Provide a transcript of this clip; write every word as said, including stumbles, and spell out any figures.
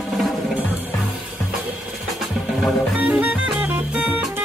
(no speech)